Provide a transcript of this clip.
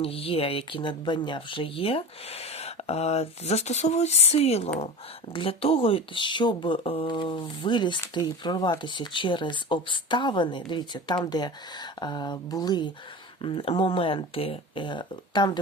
Є, які надбання вже є, застосовують силу для того, щоб вилізти і прорватися через обставини. Дивіться, там, де були моменти, там, де